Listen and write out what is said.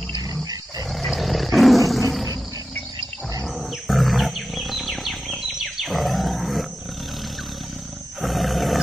(no speech)